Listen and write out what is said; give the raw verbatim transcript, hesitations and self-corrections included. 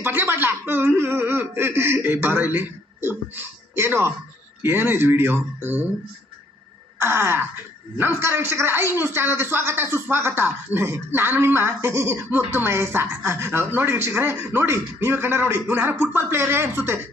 ಬರ್ಲೇ ಮಾಡ್ಲಾ? ಏ, ಬಾರ ಇಲ್ಲಿ. ಏನು? ಏನೋ ಇದು ವಿಡಿಯೋ? ಆ, ನಮಸ್ಕಾರ ವೀಕ್ಷಕರೇ, I news ಚಾನಲ್ಗೆ ಸ್ವಾಗತ ಸುಸ್ವಾಗತ. ನಾನು ನಿಮ್ಮ ಮುದ್ದು ಮಹೇಶ. ನೋಡಿ ವೀಕ್ಷಕರೇ, ನೋಡಿ, ನೀವೇ ಕಂಡ ನೋಡಿ, ಇವ್ನು ಯಾರೋ ಫುಟ್ಬಾಲ್ ಪ್ಲೇಯರೇ ಅನ್ಸುತ್ತೆ.